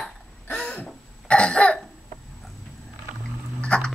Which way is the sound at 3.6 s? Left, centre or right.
Left.